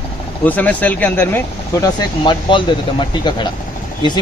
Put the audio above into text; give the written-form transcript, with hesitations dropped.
उस समय सेल के अंदर में छोटा सा एक मड बॉल दे देते हैं, मट्टी का घड़ा। इसी।